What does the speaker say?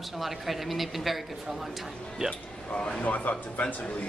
A lot of credit. I mean, they've been very good for a long time. Yeah. I thought defensively,